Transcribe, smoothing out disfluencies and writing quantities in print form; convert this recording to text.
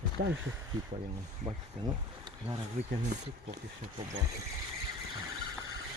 І там щось тіпаємо. Бачите, ну зараз витягнемо тут, поки що побачимо.